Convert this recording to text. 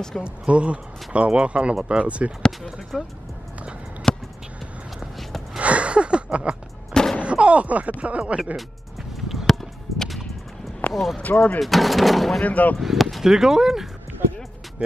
Let's go. Oh, well, I don't know about that. Let's see. You don't think so? Oh, I thought that went in. Oh, it's garbage. It went in though. Did it go in? Right here?